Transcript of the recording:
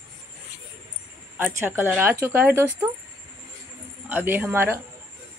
अच्छा कलर आ चुका है दोस्तों। अब ये हमारा।